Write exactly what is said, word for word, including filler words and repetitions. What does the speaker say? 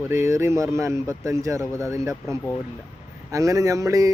ഒരു ഏറി മറിഞ്ഞ അൻപത്തഞ്ച് അറുപത്, അതിന്റെ അപ്പുറം പോവില്ല. അങ്ങനെ നമ്മൾ.